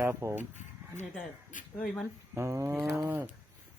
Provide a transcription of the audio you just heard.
ครับผม อันนี้ได้เอ้ยมัน อ๋อ